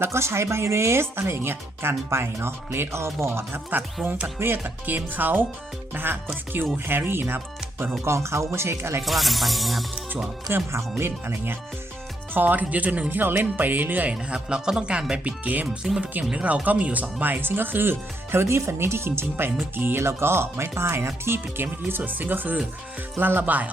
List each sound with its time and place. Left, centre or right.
0.0 s speech: right
1.4 s speech: right
4.0 s speech: centre
4.4 s speech: right
8.0 s speech: right
9.0 s speech: centre
10.5 s speech: right
12.3 s speech: right
13.1 s speech: right
14.1 s speech: centre
15.8 s speech: centre
16.3 s speech: right
19.7 s speech: right